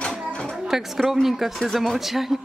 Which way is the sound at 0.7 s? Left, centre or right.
Centre.